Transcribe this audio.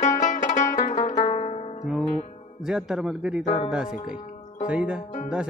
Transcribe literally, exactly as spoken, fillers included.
نو زیاتره ملګري تار داسې کوي، صحیح ده. داسې.